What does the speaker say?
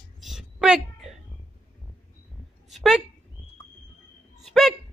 Speak. Speak. Speak.